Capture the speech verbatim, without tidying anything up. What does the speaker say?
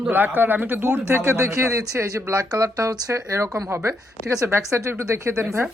Black colour আমি একটু দূর থেকে দেখিয়ে দিচ্ছি। এই যে ব্ল্যাক কালারটা হচ্ছে এরকম হবে, ঠিক আছে? ব্যাক সাইডটা একটু দেখিয়ে দেন ভাই।